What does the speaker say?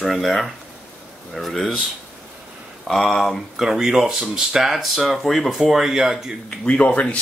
In there. There it is. I'm going to read off some stats for you. Before I read off any